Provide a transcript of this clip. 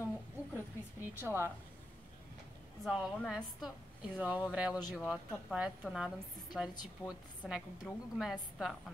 Ukratko ispričala za ovo mesto i za ovo vrelo života, pa eto, nadam se sledeći put sa nekog drugog mesta.